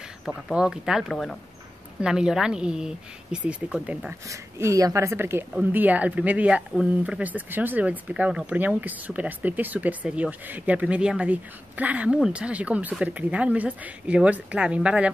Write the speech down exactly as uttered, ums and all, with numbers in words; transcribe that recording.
A poc a poc i tal, però bueno, anar millorant i, i sí, estic contenta. I em fa gràcia perquè un dia, el primer dia, un professor, és que això no sé si ho vaig explicar o no, però hi ha un que és super estricte i super seriós, i el primer dia em va dir: "Clara, amunt", saps? Així com super cridant-me, saps? I llavors, clar, a mi em va ratllar.